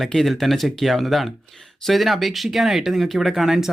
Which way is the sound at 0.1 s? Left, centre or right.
Centre.